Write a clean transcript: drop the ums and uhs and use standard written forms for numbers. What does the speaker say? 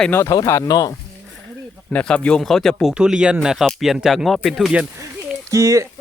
เนาะเถาถ่านเนาะ นะครับ โยมเขาจะปลูกทุเรียนนะครับ เปลี่ยนจากเงาะเป็นทุเรียน กี่